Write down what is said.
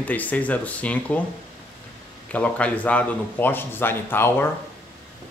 3605, que é localizado no Porsche Design Tower.